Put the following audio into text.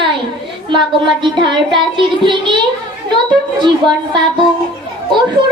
মাগো মা দ্বিধার প্রাচীর ভেঙে নতুন জীবন পাবো। অসুর।